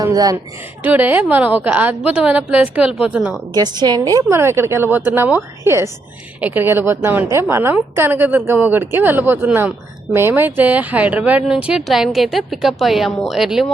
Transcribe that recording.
Ramzan. Today మనం ఒక అద్భుతమైన ప్లేస్కి వెళ్ళిపోతున్నాం. గెస్ట్ చేయండి, మనం ఎక్కడికి వెళ్ళిపోతున్నామో. ఎస్, ఎక్కడికి వెళ్ళిపోతున్నాం అంటే మనం కనకదుర్గమ్మ గుడికి వెళ్ళిపోతున్నాం. మేమైతే హైదరాబాద్ నుంచి ట్రైన్కి అయితే పికప్ అయ్యాము. ఎర్లీ.